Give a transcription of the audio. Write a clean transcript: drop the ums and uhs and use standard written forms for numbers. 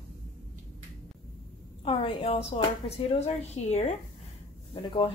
Alright, y'all, so our potatoes are here. I'm gonna go